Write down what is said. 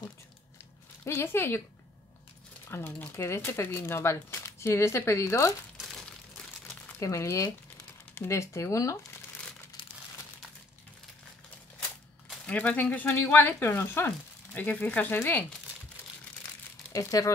8. Ve, ya decía yo. Ah, no, no, que de este pedí, no, vale. Sí, de este pedí dos. Que me lié de este uno. Me parecen que son iguales, pero no son. Hay que fijarse bien. Este